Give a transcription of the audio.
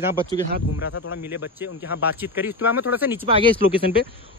बच्चों के साथ घूम रहा था, थोड़ा मिले बच्चे, उनके यहाँ बातचीत करी। उसके बाद मैं थोड़ा सा नीचे आ गया इस लोकेशन पे।